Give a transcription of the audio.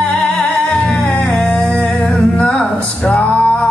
The scar.